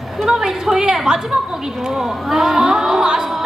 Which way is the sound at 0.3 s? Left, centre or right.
Centre.